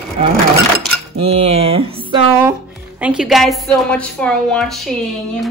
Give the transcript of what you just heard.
Yeah, so thank you guys so much for watching. You